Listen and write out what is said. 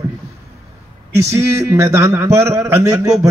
इसी मैदान पर अनेकों।